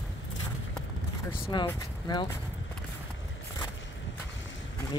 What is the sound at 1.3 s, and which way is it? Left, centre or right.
Speech, centre.